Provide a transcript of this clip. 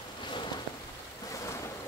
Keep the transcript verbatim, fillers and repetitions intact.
(no speech)